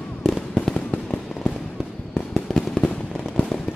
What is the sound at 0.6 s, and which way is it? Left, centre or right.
Fireworks, centre.